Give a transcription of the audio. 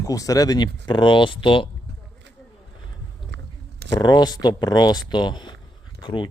Всередині просто, просто, просто круть.